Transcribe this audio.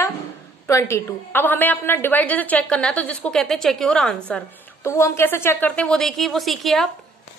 22। अब हमें अपना डिवाइड जैसे चेक करना है, तो जिसको कहते हैं check your answer, तो वो हम कैसे चेक करते हैं वो देखिए, वो सीखिए आप।